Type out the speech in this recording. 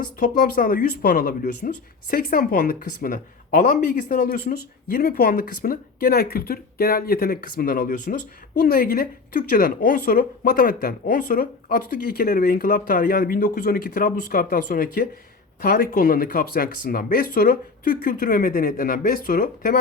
Toplam sınavda 100 puan alabiliyorsunuz. 80 puanlık kısmını alan bilgisinden alıyorsunuz. 20 puanlık kısmını genel kültür, genel yetenek kısmından alıyorsunuz. Bununla ilgili Türkçeden 10 soru, matematikten 10 soru, Atatürk ilkeleri ve inkılap tarihi yani 1912 Trablusgarp'tan sonraki tarih konularını kapsayan kısımdan 5 soru, Türk kültürü ve medeniyetlerinden 5 soru, temel